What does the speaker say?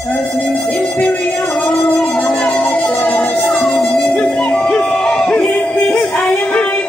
As His Imperial Majesty, British I.